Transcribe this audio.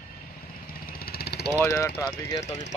बहुत ज़्यादा ट्रैफिक है। तो अभी।